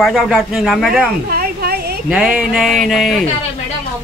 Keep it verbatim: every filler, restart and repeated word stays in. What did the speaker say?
फायदा उठाते हैं ना मैडम। भाई भाई एक नहीं नहीं नहीं। मैडम।